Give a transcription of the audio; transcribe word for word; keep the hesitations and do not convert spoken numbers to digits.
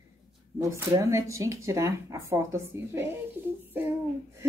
Mostrando, né? Tinha que tirar a foto assim, gente do céu.